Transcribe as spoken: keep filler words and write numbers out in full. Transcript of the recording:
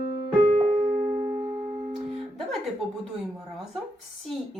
Давайте побудуємо разом всі.